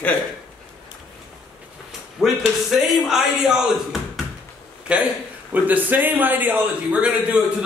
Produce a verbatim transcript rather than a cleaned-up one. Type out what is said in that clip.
Okay. With the same ideology, okay? With the same ideology, we're gonna do it to the